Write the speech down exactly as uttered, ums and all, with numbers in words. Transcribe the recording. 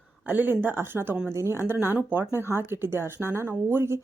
ಅಲ್ಲಿಂದ ಅರ್ಶಿನ ತೊಗೊಂಬಂದೀನಿ. ಅಂದ್ರೆ ನಾನು ಪಾಟ್ನಾಗ ಹಾಕಿಟ್ಟಿದ್ದೆ ಅರ್ಶಿನ. ನಾವು ಊರಿಗೆ.